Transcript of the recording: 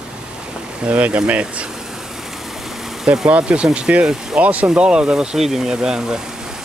Evo ga mec. Te platio sam 8 dolara da vas vidim, jebem ve.